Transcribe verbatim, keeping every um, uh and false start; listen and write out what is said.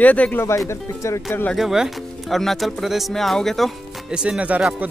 ये देख लो भाई, इधर पिक्चर विक्चर लगे हुए हैं। अरुणाचल प्रदेश में आओगे तो ऐसे नज़ारे आपको।